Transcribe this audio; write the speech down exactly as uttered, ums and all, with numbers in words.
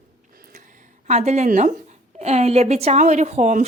അതിൽ നിന്നും ലഭിച്ച ആ ഒരു ഹോം.